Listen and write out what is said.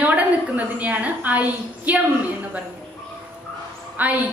നിൽക്കുന്നതിനെയാണ് ഐക്യം എന്ന് പറയുന്നത്.